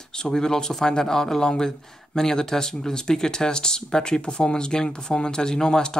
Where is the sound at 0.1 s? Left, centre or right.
Left.